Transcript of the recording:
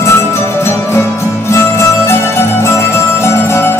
(no speech)